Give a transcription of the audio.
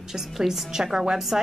Just please check our website.